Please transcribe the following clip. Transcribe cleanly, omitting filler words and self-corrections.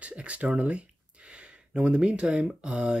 externally. Now in the meantime, I